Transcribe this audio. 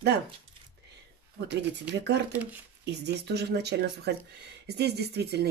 Да, вот видите, две карты. И здесь тоже вначале у нас выходит. Здесь действительно